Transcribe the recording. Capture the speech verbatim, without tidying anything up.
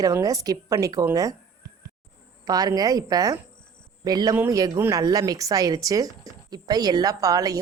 Skip பண்ணிக்கோங்க. பாருங்கள், இப்போ வெல்லமும் எக்கும் நல்லா மிக்ஸ் ஆயிருச்சு. இப்போ எல்லா பாலையும்.